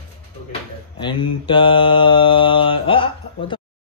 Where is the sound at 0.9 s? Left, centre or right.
Centre.